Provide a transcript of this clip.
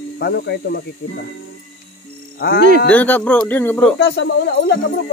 Paano ka ito makikita? Diyan ka bro, diyan ka bro. Doon ka sa mauna-una ka bro.